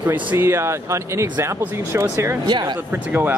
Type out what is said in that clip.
Can we see on any examples you can show us here? Yeah. So the Printego